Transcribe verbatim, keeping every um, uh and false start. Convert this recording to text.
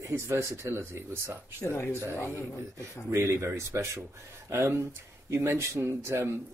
His versatility was such that Yeah, no, he was, I'm, uh, he was I'm a big fan. really very special. Um, you mentioned um,